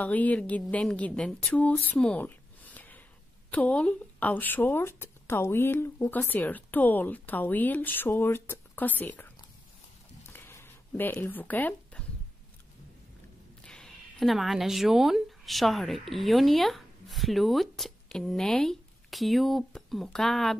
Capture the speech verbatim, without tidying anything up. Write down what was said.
صغير جدا جدا، too small. Tall أو short، طويل وقصير. Tall طويل، short قصير. باقي ال vocab هنا معانا June شهر يونيو، فلوت الناي، cube مكعب.